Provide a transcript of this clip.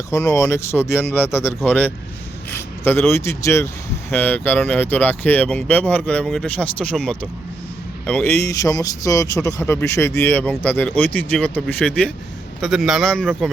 এখনও অনেক সৌদিয়ানরা তাদের ঘরে তাদের ঐতিহ্যের কারণে হয়তো রাখে এবং ব্যবহার করে এবং এটা স্বাস্থ্যসম্মত। এবং এই সমস্ত ছোটোখাটো বিষয় দিয়ে এবং তাদের ঐতিহ্যগত বিষয় দিয়ে তাদের নানান রকম।